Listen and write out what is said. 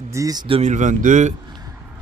10 2022.